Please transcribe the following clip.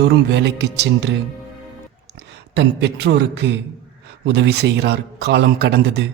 வேலைக்கு சென்று தன் பெற்றோருக்கு உதவி செய்கிறார். காலம் கடந்தது.